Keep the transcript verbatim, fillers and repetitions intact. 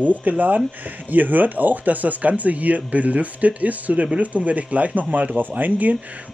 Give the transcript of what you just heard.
Hochgeladen. Ihr hört auch, dass das Ganze hier belüftet ist. Zu der Belüftung werde ich gleich nochmal drauf eingehen.